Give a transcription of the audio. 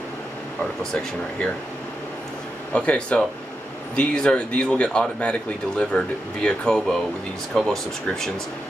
Article section right here. Okay, so these will get automatically delivered via Kobo, these Kobo subscriptions.